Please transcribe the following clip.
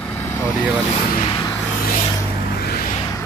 और ये वाली ज़मीन।